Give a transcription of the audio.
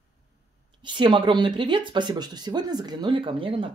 Всем огромный привет! Спасибо, что сегодня заглянули ко мне на